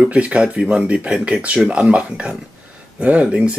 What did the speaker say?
Möglichkeit, wie man die Pancakes schön anmachen kann. Ne, links.